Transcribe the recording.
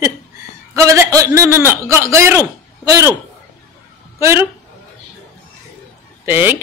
Go over there. Oh, no, no, no. Go your room. Go your room. Go your room. Thank